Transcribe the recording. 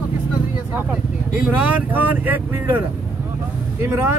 किस नजरिए से आप देखते हैं? इमरान खान एक लीडर है। इमरान।